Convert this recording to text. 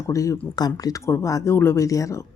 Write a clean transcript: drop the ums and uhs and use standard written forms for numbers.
করি কমপ্লিট করবো। আগে উলুবেড়িয়ার।